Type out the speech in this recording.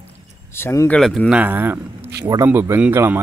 சங்கலை தின்னா உடம்பு வெண்கலம்.